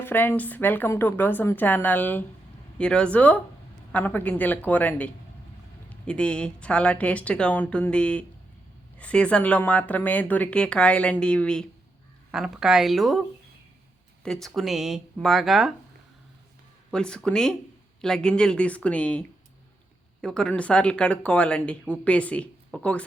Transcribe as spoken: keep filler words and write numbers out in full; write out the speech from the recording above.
Friends, welcome to Blossom channel. ఈరోజు అనపగింజల కూరండి. ఇది చాలా టేస్ట్గా ఉంటుంది. సీజన్లో మాత్రమే దొరికే కాయలండి ఇవి. అనపకాయలు తెచ్చుకుని బాగా ఒలుసుకుని ఇలా గింజలు తీసుకుని ఒక రెండు సార్లు కడుక్కోవాలండి ఉప్పేసి. ఒక్కొక్కసారి.